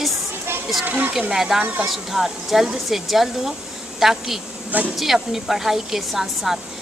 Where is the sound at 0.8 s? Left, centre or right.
Right.